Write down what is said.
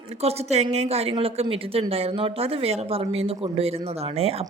കുറച്ച് തേങ്ങയും കാര്യങ്ങളൊക്കെ മുറ്റത്തുണ്ടായിരുന്നു കേട്ടോ. അത് വേറെ പറമ്പിൽ നിന്ന് കൊണ്ടുവരുന്നതാണ്.